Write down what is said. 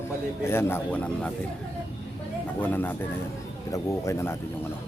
Ayan, nakuha na natin. Nakuha na natin, ayan. Pinag-uukay na natin yung ano.